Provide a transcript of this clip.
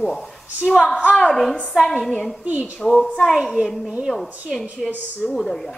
希望2030年地球再也没有欠缺食物的人。